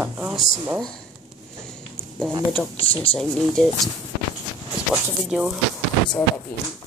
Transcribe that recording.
Asthma, and the doctor says I need it. I watched a video, he said I've been.